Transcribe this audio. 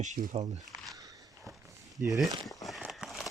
Gibi kaldı. Diğeri.